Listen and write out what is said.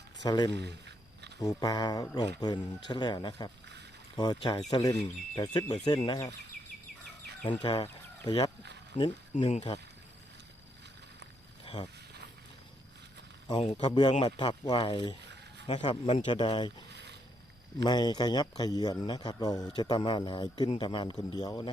สเลม ปูปลาร่องเปินเสร็จแล้วนะครับ ก็จ่ายสเลม80%นะครับ มันจะประหยัดนิดนึงครับ ครับ เอากระเบื้องมาทับไว้ นะครับ มันจะได้ ไม่ขยับขยื่นนะครับ เราจะทำงานหายขึ้นทำงานคนเดียวนะ